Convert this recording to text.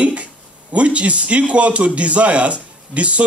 Which is equal to desires.